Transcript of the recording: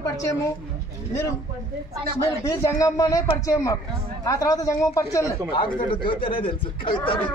పరిచయము మీరు బి జంగమ్మనే పరిచయం మాకు. ఆ తర్వాత జంగమ్మ పరిచయం లేదు. తెలుసు.